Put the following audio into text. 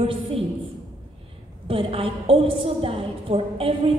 Sins. But I also died for every.